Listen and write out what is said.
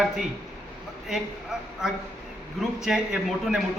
થી એક આ ગ્રુપ છે એ મોટું ને મોટું.